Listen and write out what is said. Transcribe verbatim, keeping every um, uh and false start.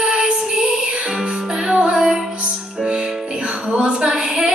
Buys me flowers, he holds my hand.